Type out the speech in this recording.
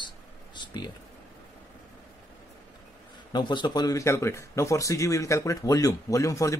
Sphere. Now first of all we will calculate. Now for CG we will calculate volume. Volume for the